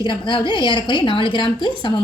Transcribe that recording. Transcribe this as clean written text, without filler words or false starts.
Gram, அதாவது ஏறக்குறைய 4 கிராமுக்கு சமம்.